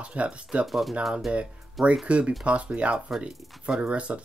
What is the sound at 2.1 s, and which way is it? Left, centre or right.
Speech, right.